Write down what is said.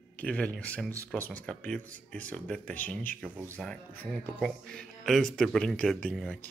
Aqui, velhinho, sendo dos próximos capítulos, esse é o detergente que eu vou usar junto com este brinquedinho aqui.